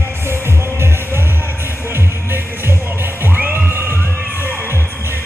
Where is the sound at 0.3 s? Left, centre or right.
Right.